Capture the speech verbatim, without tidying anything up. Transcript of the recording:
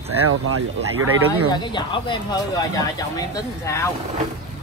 Sẽ lại vô đây đứng luôn. Giờ cái vỏ của em hư rồi, giờ chồng em tính làm sao?